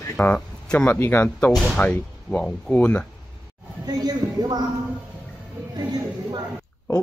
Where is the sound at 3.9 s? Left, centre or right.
Right.